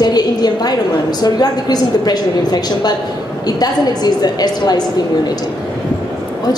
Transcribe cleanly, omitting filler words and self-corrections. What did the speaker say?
In the environment. So you are decreasing the pressure of infection, but it doesn't exist the sterilized immunity.